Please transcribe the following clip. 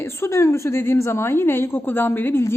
Su döngüsü dediğim zaman yine ilkokuldan beri bildiğimiz